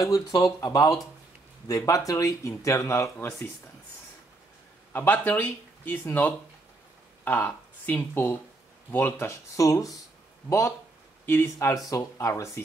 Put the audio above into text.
I will talk about the battery internal resistance. A battery is not a simple voltage source, but it is also a resistance.